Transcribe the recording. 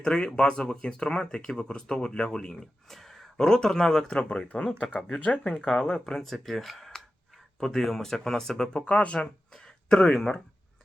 Три базових інструменти, які використовують для гоління. Роторна електробритва. Ну, така бюджетненька, але, в принципі, подивимося, як вона себе покаже. Тример.